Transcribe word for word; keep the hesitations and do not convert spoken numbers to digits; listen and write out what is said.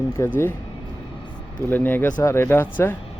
KG তুলে নিয়ে গেছে। আর এটা হচ্ছে।